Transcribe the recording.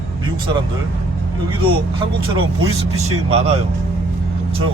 미국 사람들. 여기도 한국처럼 보이스피싱 많아요. 저.